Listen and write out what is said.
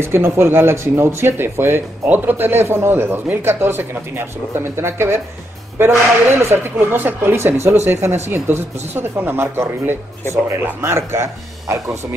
Es que no fue el Galaxy Note 7, fue otro teléfono de 2014 que no tiene absolutamente nada que ver, pero la mayoría de los artículos no se actualizan y solo se dejan así, entonces pues eso deja una marca horrible sobre la marca al consumidor.